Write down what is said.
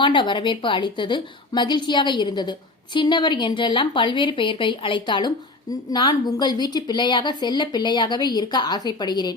வரவேற்பு அளித்தது மகிழ்ச்சியாக இருந்தது. சின்னவர் என்றெல்லாம் பல்வேறு பெயர்களில் அழைத்தாலும் நான் உங்கள் வீட்டு பிள்ளையாக, செல்ல பிள்ளையாகவே இருக்க ஆசைப்படுகிறேன்.